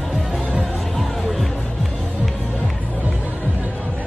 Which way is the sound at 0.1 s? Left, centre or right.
Centre.